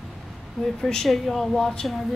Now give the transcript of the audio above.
We appreciate you all watching our